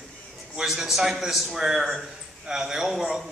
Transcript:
Was that cyclists were, they all